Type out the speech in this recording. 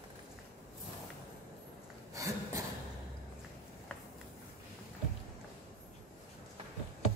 (no speech)